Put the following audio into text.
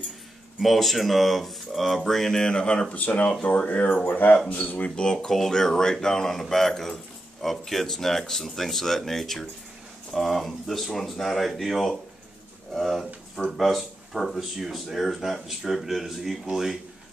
Motion of bringing in 100% outdoor air, what happens is we blow cold air right down on the back of kids' necks and things of that nature. This one's not ideal for best purpose use. The air is not distributed as equally.